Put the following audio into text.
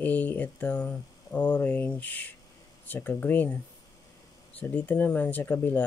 itong orange saka green. So dito naman sa kabila,